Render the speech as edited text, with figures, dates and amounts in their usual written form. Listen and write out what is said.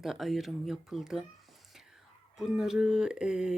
Da ayrım yapıldı. Bunları.